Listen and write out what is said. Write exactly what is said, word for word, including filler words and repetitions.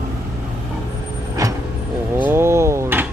โอ้โห